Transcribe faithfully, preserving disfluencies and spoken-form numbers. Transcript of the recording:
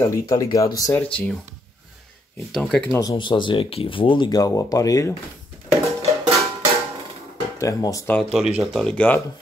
Ali tá ligado certinho. Então o que é que nós vamos fazer aqui? Vou ligar o aparelho. O termostato ali já tá ligado.